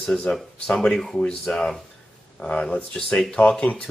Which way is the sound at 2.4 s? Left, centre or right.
Centre.